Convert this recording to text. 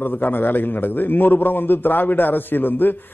வேலைகள் நடக்குது. இன்னொரு புறம் வந்து திராவிட அரசியல் வந்து